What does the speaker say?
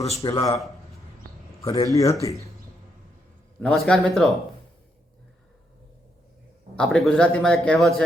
વર્ષ પહેલાં કરેલી હતી. નમસ્કાર મિત્રો, આપણી ગુજરાતીમાં એક કહેવત છે.